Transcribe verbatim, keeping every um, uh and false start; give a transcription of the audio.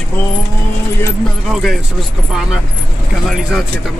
Bo jedna droga jest rozkopana, kanalizację tam.